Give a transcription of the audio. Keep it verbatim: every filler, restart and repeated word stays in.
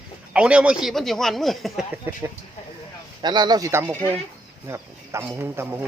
เอาเนี่ยมาขีบมันสิฮ้อนมือ แต่เราเราสิตำบักฮุงนะครับตำบักฮุงตำบักฮุง。